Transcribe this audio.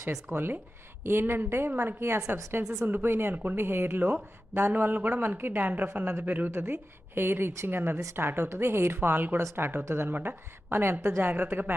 చేసుకోవాలి. ఏంటంటే మనకి ఆ సబ్స్టెన్సెస్ ఉండిపోయినాయి అనుకోండి హెయిర్లో, దానివల్ల కూడా మనకి డాండ్రఫ్ అన్నది పెరుగుతుంది, హెయిర్ ఇచింగ్ అన్నది స్టార్ట్ అవుతుంది, హెయిర్ ఫాల్ కూడా స్టార్ట్ అవుతుంది అనమాట. మనం ఎంత జాగ్రత్తగా.